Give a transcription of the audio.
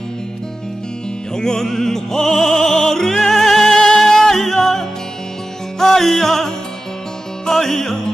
영원하리. 아야 아야 아야.